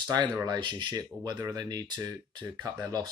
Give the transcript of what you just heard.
Stay in the relationship or whether they need to cut their losses.